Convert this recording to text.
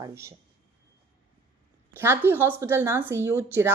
પાડ્યું છે. ખ્યાતિ હોસ્પિટલના સીઈઓ ચિરાગ.